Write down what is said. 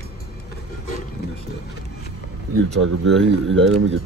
Let me see. You get Taco Bell. Let me get.